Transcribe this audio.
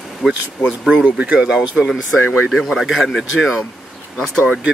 Which was brutal because I was feeling the same way then when I got in the gym and I started getting